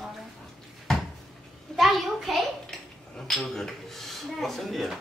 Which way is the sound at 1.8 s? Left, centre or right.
Centre.